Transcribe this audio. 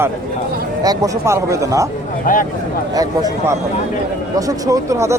এক বছর পার হবে তো না? এক বছর পার হবে। দর্শক, 70,000।